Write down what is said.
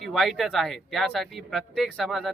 ती वाईटच आहे. त्यासाठी प्रत्येक समाजात.